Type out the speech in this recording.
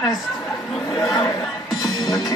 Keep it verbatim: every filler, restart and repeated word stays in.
The